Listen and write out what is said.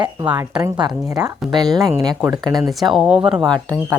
Watering പറഞ്ഞുതരാം. വെള്ളം എങ്ങനെയാണ് കൊടുക്കേണ്ടതെന്ന് വെച്ചാൽ ഓവർ വാട്ടറിങ്.